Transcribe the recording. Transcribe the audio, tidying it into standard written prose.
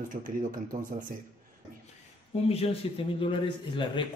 Nuestro querido Cantón Salcedo. 1.007.000 dólares es la.